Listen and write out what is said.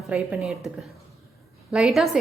Fry பண்ணி எடுத்துக்கிறேன். லைட்டாக.